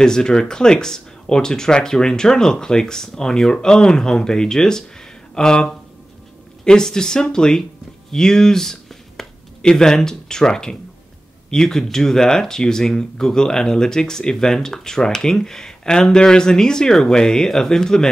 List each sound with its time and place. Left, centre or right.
0.0 s speech: centre
8.1 s a sound: centre
9.7 s speech: centre